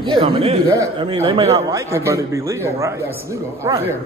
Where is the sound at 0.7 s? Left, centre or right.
Centre.